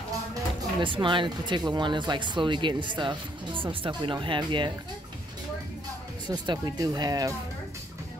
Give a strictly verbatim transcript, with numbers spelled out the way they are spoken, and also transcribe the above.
This mine in particular one is like slowly getting stuff. Some stuff we don't have yet. Some stuff we do have.